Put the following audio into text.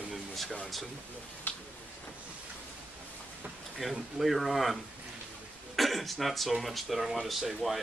In Wisconsin. And later on, it's not so much that I want to say why